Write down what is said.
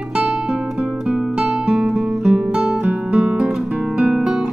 (no speech)